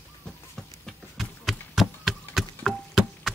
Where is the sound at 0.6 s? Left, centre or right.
Centre.